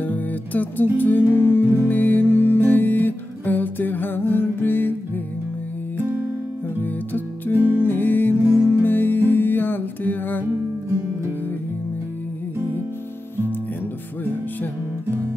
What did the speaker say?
Jag vet att du är med mig, alltid här bredvid mig. Jag vet att du är med mig, alltid här bredvid mig. Ändå får jag kämpa.